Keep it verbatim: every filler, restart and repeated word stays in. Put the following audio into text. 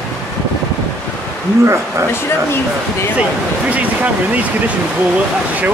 They should have music in here. See, three sixty camera in these conditions will actually show.